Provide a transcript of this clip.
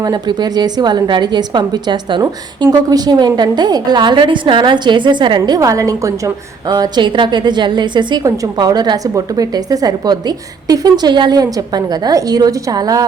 ఏమైనా ప్రిపేర్ చేసి వాళ్ళని రెడీ చేసి పంపించేస్తాను. ఇంకొక విషయం ఏంటంటే వాళ్ళు ఆల్రెడీ స్నానాలు చేసేసారండి. వాళ్ళని కొంచెం చైత్రాకైతే జల్లేసేసి కొంచెం పౌడర్ రాసి బొట్టు పెట్టేస్తే సరిపోద్ది. టిఫిన్ చేయాలి అని చెప్పాను కదా, ఈరోజు చాలా